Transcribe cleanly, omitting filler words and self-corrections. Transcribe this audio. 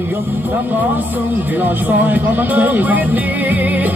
Nó có lò xo hay có bánh thuế gì không?